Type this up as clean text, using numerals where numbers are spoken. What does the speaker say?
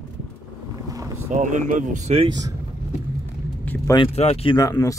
Só lembrando vocês que para entrar aqui no